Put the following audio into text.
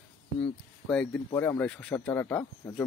কয়েকদিন পরে আমরা এই শশার চারাটা।